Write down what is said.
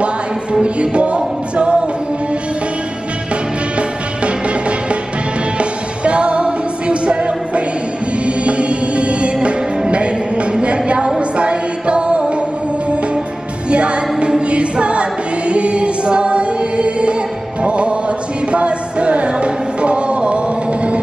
懷乎於光中。今宵雙飛燕，明日又西東。人如山與水，何處不相逢？